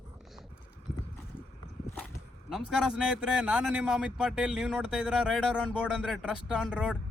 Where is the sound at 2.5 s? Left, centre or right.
Centre.